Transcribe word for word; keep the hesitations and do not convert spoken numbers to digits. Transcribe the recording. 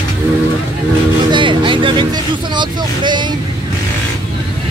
Zé, ainda bem que você viu o sinal do seu freio, hein?